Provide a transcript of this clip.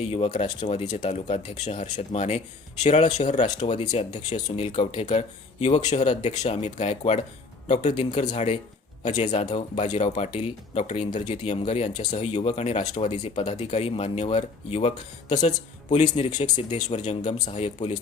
युवक राष्ट्रवादीचे तालुकाध्यक्ष हर्षद माने, शिराळा शहर राष्ट्रवादीचे अध्यक्ष सुनील कवठेकर, युवक शहर अध्यक्ष अमित गायकवाड, डॉक्टर दिनकर झाडे, अजय जाधव, बाजीराव पाटील, डॉक्टर इंद्रजित यमगर यांच्यासह युवक आणि राष्ट्रवादीचे पदाधिकारी, मान्यवर युवक तसंच पोलीस निरीक्षक सिद्धेश्वर जंगम, सहाय्यक पोलीस.